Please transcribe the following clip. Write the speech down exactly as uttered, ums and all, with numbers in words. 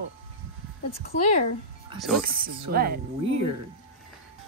It's clear. So It looks wet. Weird.